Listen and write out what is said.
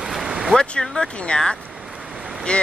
What you're looking at